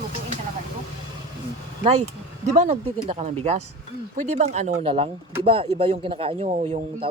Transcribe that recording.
Lutuin talaga ito. Nay, di ba nagtitinda ka ng bigas? Pwede bang ano na lang? Di ba iba yung kinakain nyo, yung